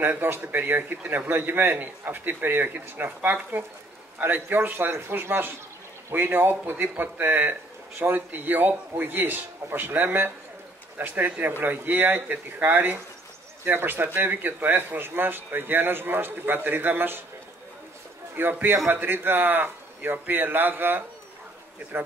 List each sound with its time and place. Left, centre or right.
0.0 s a man's voice: right
18.3 s a man's voice: right